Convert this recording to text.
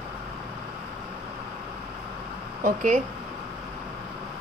Okay.